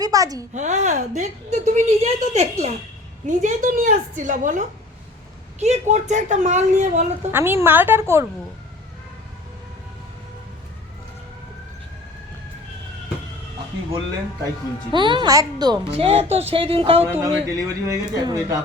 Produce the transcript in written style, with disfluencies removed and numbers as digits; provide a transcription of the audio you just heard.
পাজি। হ্যাঁ, দেখতে তুমি নিজেই তো দেখলা, নিজেই তো নিয়ে আসছিলা, বলো কি করছে একটা মাল নিয়ে বলো তো। আমি মালটার করব। আপনি বললেন তাই খুলছি। হুম, একদম। সে তো সেই দিন কাও তুমি আপনার নামে ডেলিভারি হয়ে গেছে, এখন এটা।